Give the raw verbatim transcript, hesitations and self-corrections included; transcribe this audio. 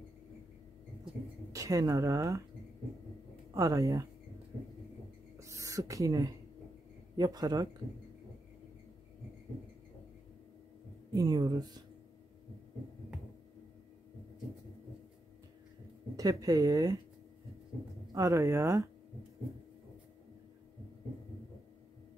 Bu kenara, araya sık iğne yaparak iniyoruz. Tepeye, araya.